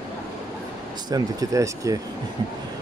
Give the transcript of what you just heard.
Стенды китайские.